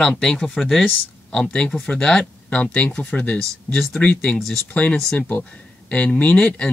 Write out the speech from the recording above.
I'm thankful for this, I'm thankful for that, and I'm thankful for this. Just three things, just plain and simple. And mean it. And